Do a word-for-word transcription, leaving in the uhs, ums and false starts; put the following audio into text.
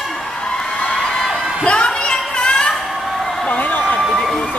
พร้อมหรือยังคะ บอกให้เราอัดวิดีโอ